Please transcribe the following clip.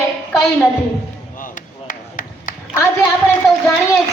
કંઈ નથી. આજે આપણે સૌ જાણીએ.